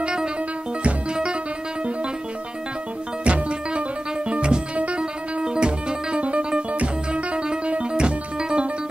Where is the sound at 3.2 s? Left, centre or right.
Right.